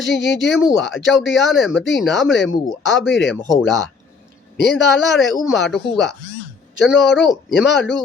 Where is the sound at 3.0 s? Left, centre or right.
Left.